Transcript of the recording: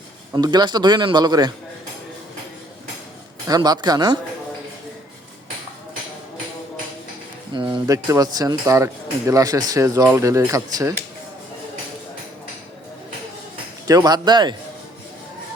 অন্তত গ্লাসটা ধুয়ে নেন ভালো করে। এখন ভাত খান। হ্যাঁ, দেখতে পাচ্ছেন তার গ্লাসে সে জল ঢেলে খাচ্ছে। কেউ ভাত দেয়?